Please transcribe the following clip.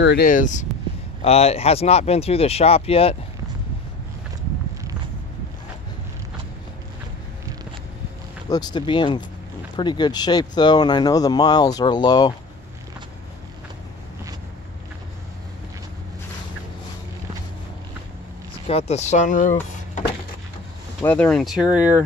Here it is. It has not been through the shop yet. Looks to be in pretty good shape though, and I know the miles are low. It's got the sunroof, leather interior.